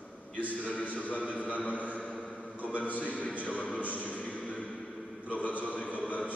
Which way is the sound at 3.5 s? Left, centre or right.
Left.